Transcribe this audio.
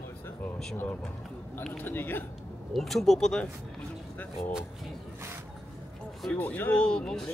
신발 봐. 안 좋다는 얘기야? 엄청 뻣뻣해. 이거는.